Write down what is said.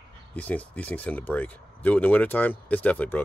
These things tend to break. Do it in the wintertime, it's definitely broke.